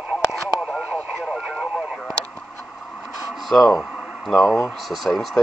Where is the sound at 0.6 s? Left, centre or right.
Centre.